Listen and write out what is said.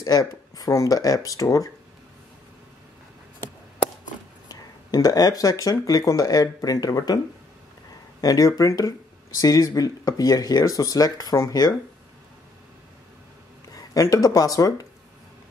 App from the App Store. In the app section, click on the Add Printer button and your printer series will appear here. So select from here, enter the password.